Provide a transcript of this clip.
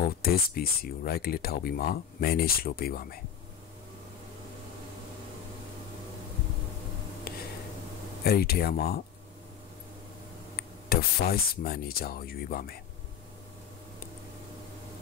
This PC ကို right click ထောက်ပြီးမှ manage လုပ်ပေးပါမယ်။အဲ့ဒီထဲမှာ device manager ကိုရွေးပါမယ်။